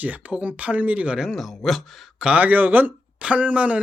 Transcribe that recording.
폭은 8mm 가량 나오고요. 가격은 8만원에.